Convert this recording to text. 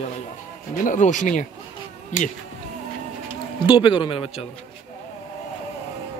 ये ना रोशनी है, ये दो पे करो मेरा बच्चा।